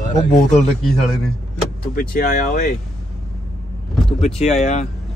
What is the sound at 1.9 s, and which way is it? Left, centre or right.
Speech, left.